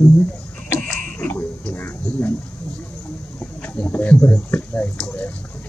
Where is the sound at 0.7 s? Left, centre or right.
Left.